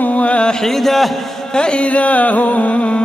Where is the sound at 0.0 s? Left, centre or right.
Left.